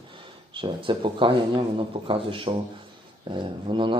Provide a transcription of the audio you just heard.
Що це покаяння, воно показує, що воно.